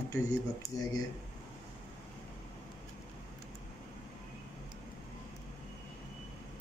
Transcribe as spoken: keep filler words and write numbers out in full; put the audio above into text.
ये बाकी रह गया।